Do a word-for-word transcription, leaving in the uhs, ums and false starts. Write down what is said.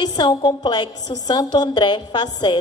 Instituição Complexo Santo André, FACESA.